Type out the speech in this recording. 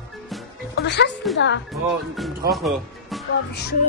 Und was hast du da? Oh, ein Drache. Boah, wie schön.